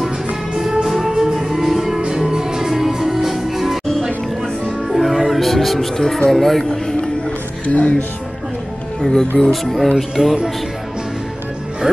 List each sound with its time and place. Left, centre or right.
0.6 s music: centre
6.3 s speech: centre
7.6 s speech: left
9.4 s speech: centre